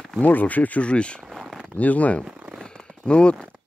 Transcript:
Может, вообще всю жизнь. Не знаю. Ну вот.